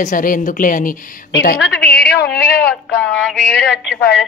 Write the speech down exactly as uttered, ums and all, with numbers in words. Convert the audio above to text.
సరే ఎందుకులే అని. సింధుది వీడియో ఉంది కదా అక్క, వీడియో వచ్చి.